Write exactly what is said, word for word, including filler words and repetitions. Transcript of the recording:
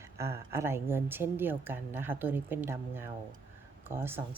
อะไหล่เงินเช่นเดียวกันนะคะ ตัวนี้เป็นดำเงา ก็